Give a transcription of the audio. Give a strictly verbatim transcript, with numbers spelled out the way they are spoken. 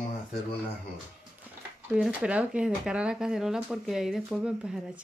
Vamos a hacer unas... Hubiera esperado que se secara la cacerola porque ahí después va a empezar a